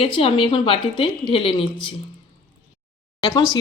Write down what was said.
আমি এখন বাটিতে ঢেলে নিচ্ছি। এখন।